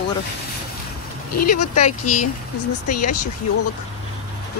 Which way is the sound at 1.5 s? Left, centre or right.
Left.